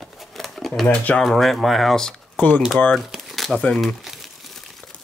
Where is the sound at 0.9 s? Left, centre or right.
Centre.